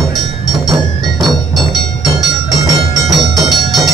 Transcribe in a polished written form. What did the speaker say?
(no speech)